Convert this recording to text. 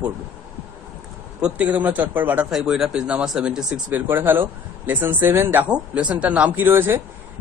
পড়বো। প্রত্যেকে তোমরা চটপট বাটারফ্লাই বইটা পেজ নাম্বার 76 বের করে ফেলো। লেসন 7 দেখো, লেসনটার নাম কি রয়েছে?